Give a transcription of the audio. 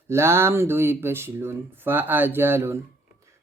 লাম দুই পেশ লুন, ফা আজালুন।